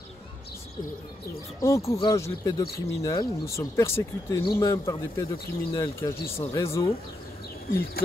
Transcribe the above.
Encourage les pédocriminels. Nous sommes persécutés nous-mêmes par des pédocriminels qui agissent en réseau. Ils